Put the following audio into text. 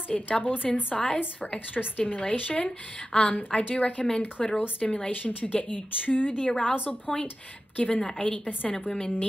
It doubles in size for extra stimulation. I do recommend clitoral stimulation to get you to the arousal point, given that 80% of women need.